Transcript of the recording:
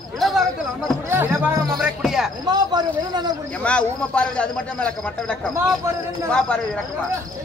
இடபாகத்தில் அமரக்கூடிய இடபாகம் அமரக்கூடிய உமா பார்வதி. எம்மா ஊம பார்வதி அது மட்டும் விளக்கம், மற்ற விளக்கம் உமா பார்வதி. உமா பார்வதி விளக்கமா?